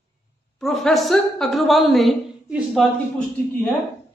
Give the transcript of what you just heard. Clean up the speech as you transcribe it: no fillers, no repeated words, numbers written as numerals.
Professor Agarwal ने इस बात की पुष्टि की है।